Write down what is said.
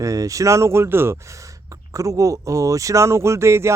시나노 골드, 그리고 시나노 골드에 대한.